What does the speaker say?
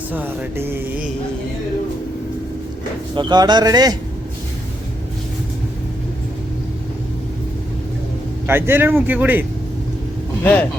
Ready. Pakkavada ready. കജ്ജയിലാണ് മുക്കിക്കൂടി അല്ലേ?